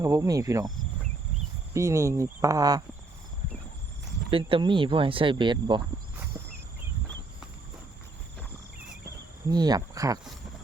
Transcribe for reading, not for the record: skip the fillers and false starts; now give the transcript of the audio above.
ก็บ่มีพี่น้อง ปีนี้นี่ปลา เป็นตามีพอให้ใส่เบ็ดบ่ เงียบคัก